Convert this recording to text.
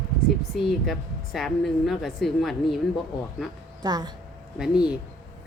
14กับ31เนาะก็ซื้องวดนี้มันบ่ออกเนาะ จ้ะ บัดนี้